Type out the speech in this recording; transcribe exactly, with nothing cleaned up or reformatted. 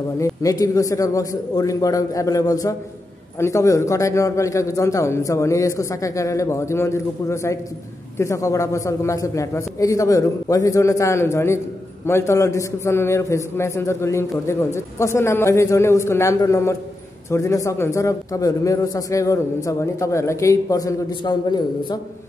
भने नेट टिभीको सेटअप बक्स ओर्लिङबाट एभाइलेबल छ। अनि तपाईँहरू कटारी नगरपालिकाको जनता हुनुहुन्छ भने यसको शाखा कार्यालय भगवती मन्दिरको पूर्व साइड तीर्थ कपडा पसलको माथिल्लो फ्ल्याटमा छ। यदि तपाईँहरू वाइफाई जोड्न चाहनुहुन्छ भने मैले तल डिस्क्रिप्सनमा मेरो फेसबुक मेसेन्जरको लिङ्क छोडिदिएको हुन्छ। कसको नाममा वाइफाई जोड्ने उसको नाम र नम्बर छोडिदिन सक्नुहुन्छ र तपाईँहरू मेरो सब्सक्राइबर हुनुहुन्छ भने तपाईँहरूलाई केही पर्सेन्टको डिस्काउन्ट पनि हुनेछ।